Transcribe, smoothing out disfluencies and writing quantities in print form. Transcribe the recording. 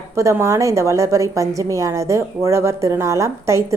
அற்புதமான இந்த வளர்பிறை பஞ்சமியானது உழவர் திருநாளாம் தை.